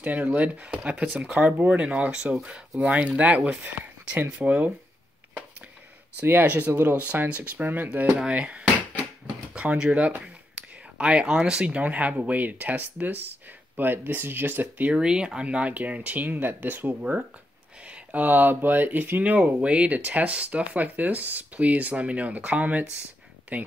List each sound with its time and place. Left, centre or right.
0.0 s speech: right
6.2 s speech: right
8.3 s a sound: right
9.5 s speech: centre; by 14.9 s right
14.9 s speech: centre; by 16.9 s right
17.8 s speech: right